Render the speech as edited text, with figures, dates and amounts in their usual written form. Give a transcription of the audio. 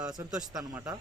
సంతోషిస్తాను అనమాట.